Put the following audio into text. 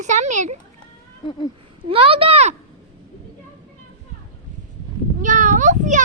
Sen mi yedin? Ne oldu? Ya of ya.